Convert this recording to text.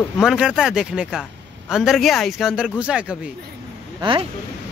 मन करता है देखने का। अंदर गया है, इसका अंदर घुसा है कभी? है?